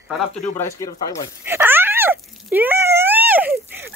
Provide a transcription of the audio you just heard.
I have to do, but I scared of Thailand. Ah! Yeah!